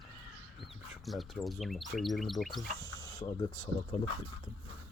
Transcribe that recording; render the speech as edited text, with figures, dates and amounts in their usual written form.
2,5 metre uzunlukta 29 adet salatalık diktim.